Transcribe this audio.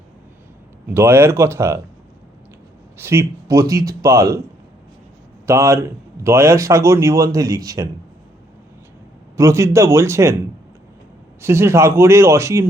দয়ার কথা শ্রী পতিত পাল তার দয়ার সাগর নিবন্ধে লিখছেন। প্রতিজ্ঞা বলছেন, শ্রী শ্রী ঠাকুরের অসীম।